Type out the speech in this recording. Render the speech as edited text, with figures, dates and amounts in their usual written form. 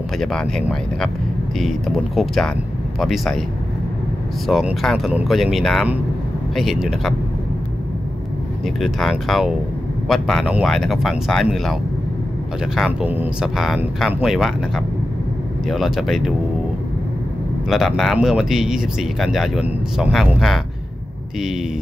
พยาบาลแห่งใหม่นะครับ ที่ตำบลโคกจานพรพิสัย สองข้างถนนก็ยังมีน้ำให้เห็นอยู่นะครับ นี่คือทางเข้าวัดป่าหนองหวายนะครับ ฝั่งซ้ายมือเรา เราจะข้ามตรงสะพานข้ามห้วยวะนะครับ เดี๋ยวเราจะไปดู ระดับน้ำเมื่อวันที่ 24 กันยายน 2565 ที่